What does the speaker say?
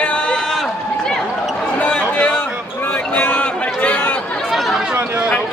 지나갈게요. 지나갈게요. 갈게요. 잠시만요.